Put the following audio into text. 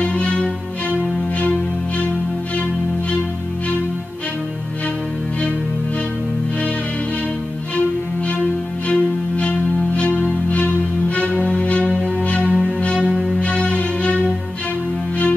(no speech)